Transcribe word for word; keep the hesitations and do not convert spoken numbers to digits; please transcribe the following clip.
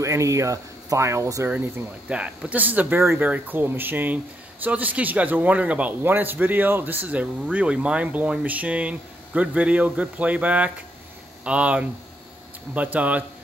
Any uh, files or anything like that. But this is a very, very cool machine. So just in case you guys are wondering about one inch video, this is a really mind-blowing machine. Good video, good playback. Um, but uh,